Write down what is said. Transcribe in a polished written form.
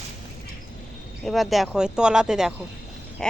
এবার দেখো, এই তলাতে দেখো।